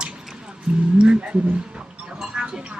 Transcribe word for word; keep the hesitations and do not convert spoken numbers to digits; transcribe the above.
อืมน่ากิน